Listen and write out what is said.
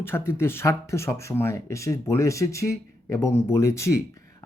ছাত্রীদের স্বার্থে সবসময় বলে এসেছি এবং বলেছি।